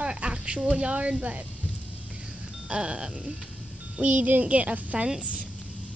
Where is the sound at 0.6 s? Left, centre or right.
Centre.